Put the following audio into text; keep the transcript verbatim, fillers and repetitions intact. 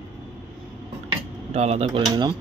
ওটা আলাদা করে নিলাম।